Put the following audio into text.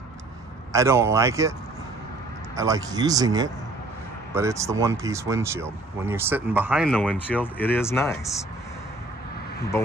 I don't like it. I like using it, but it's the one-piece windshield. When you're sitting behind the windshield, it is nice. But